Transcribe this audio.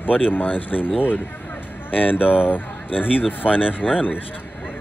Buddy of mine's named Lloyd, and he's a financial analyst.